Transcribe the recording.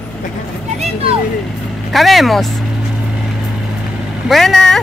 Cabemos. Buenas.